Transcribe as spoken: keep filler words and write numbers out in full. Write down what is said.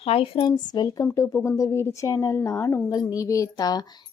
Hi friends, welcome to புகுந்த வீடு channel. நான் உங்கள் நிவேதா.